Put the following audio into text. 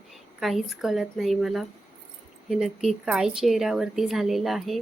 काहीच कळत नाही मला. हे नक्की काय चेहऱ्यावरती झालेलं आहे.